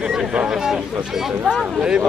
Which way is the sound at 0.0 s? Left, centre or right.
Centre.